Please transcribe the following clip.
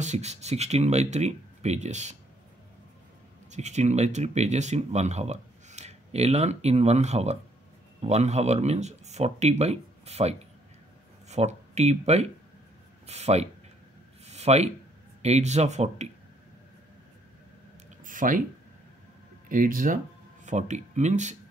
6, 16 by 3 pages. 16 by 3 pages in 1 hour. Elan in 1 hour. 1 hour means 40 by 5. 40 by 5. 5 8s are 40. 5 8s are 40 means